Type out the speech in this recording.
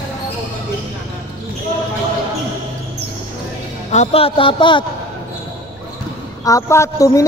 Apat, apat. Apat, 2 minutes.